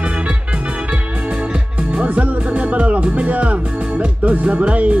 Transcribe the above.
Un saludo cordial para la familia Mendoza por ahí.